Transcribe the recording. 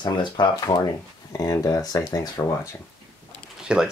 Some of this popcorn and say thanks for watching. She likes.